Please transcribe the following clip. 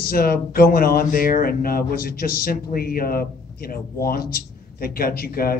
Going on there, and was it just simply want that got you guys?